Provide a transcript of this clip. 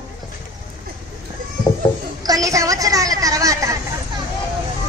కొన్ని సంవత్సరాల తర్వాత.